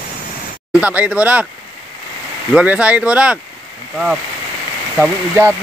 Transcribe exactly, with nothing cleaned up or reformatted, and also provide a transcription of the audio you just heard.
Mantap ayo itu bodak. Luar biasa itu bodak. Mantap. Sabut ujat.